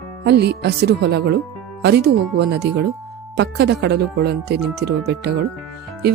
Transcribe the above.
ಅಲ್ಲಿ ಹಸಿರು ಹೊಲಗಳು, ಹರಿದು ಹೋಗುವ ನದಿಗಳು, ಪಕ್ಕದ ಕಡಲುಗಳಂತೆ ನಿಂತಿರುವ ಬೆಟ್ಟಗಳು.